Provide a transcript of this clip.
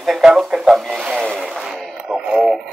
Dice Carlos que también tocó.